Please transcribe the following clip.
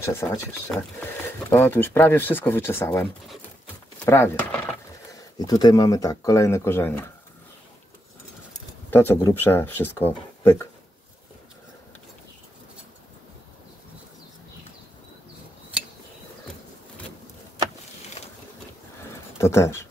Czesać jeszcze. O, tu już prawie wszystko wyczesałem. Prawie. I tutaj mamy tak, kolejne korzenie. To co grubsze, wszystko pyk. To też.